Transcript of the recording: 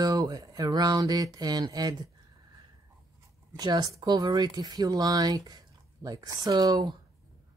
Go around it and add, just cover it if you like, like so.